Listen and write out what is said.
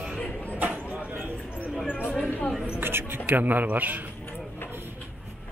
Küçük dükkanlar var.